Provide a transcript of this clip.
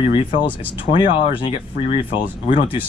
Refills. It's $20 and you get free refills. We don't do